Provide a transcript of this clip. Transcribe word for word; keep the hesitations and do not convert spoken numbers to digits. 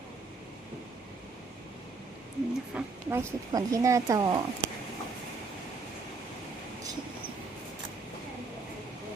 นี่นะคะ รอยขีดข่วนที่หน้าจอ